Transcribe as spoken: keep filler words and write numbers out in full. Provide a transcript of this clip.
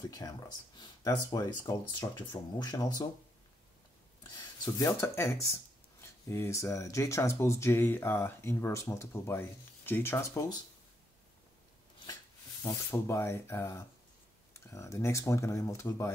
The cameras. That's why it's called structure from motion also. So delta X is uh, J transpose J uh, inverse multiplied by J transpose multiplied by uh, uh, the next point going to be multiplied by.